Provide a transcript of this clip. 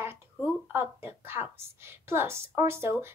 Who of the cows. Plus, also.